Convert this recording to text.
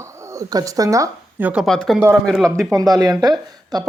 ఖచ్చితంగా ఈ యొక్క పథకం ద్వారా మీరు లబ్ధి పొందాలి అంటే తప్ప.